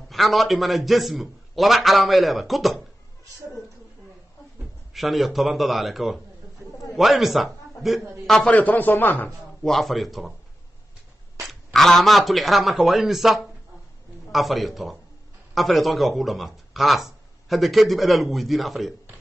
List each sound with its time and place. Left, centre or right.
0.1 s speech: centre
4.9 s a man's voice: centre
8.3 s a man's voice: centre
9.6 s speech: centre
11.4 s a man's voice: centre